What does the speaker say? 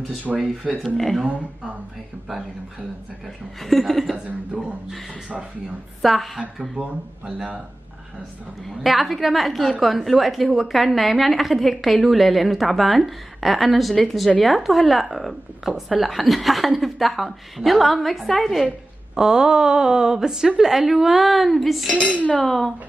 شوي فقت من النوم، قام هيك ببالي المخلل، تذكرت المخللات لازم ندوقهم شو صار فيهم. صح. حنكبهم ولا حنستخدمهم؟ إيه على فكرة ما قلت لكم الوقت اللي هو كان نايم، يعني اخذ هيك قيلولة لأنه تعبان. أنا جليت الجليات وهلا خلص هلا حنفتحهم. يلا I'm excited. اوه بس شوف الألوان بشلو.